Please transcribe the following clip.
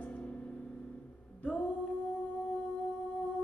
Do.